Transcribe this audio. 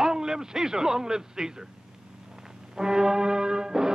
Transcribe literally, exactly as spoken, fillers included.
Long live Caesar! Long live Caesar!